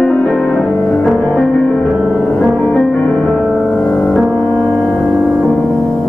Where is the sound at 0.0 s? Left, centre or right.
Centre.